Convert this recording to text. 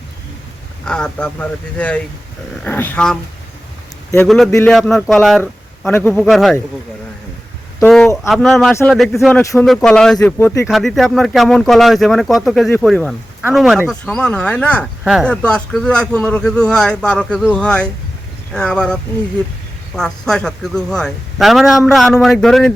আর আপনার হচ্ছে যে এই শাম। এগুলো দিলে আপনার কলার অনেক উপকার হয়। উপকার হয়, হ্যাঁ। তো আপনার মার্শাল্লাহ দেখতেছি অনেক সুন্দর কলা হয়েছে। প্রতি খাদিতে আপনার কেমন কলা হয়েছে, মানে কত কেজি পরিমাণ আনুমানিক? তো সমান হয় না। হ্যাঁ। 10 কেজি হয়, 15 কেজি হয়, 12 কেজি হয়, হ্যাঁ, আবার আপনি যে 5, 6, 7 কেজি হয়। তার মানে আমরা আনুমানিক ধরে নিতে